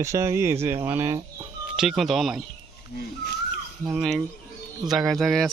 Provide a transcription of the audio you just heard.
কি হয়েছে, মানে ঠিক মতো নাই, মানে জায়গায় জায়গায়।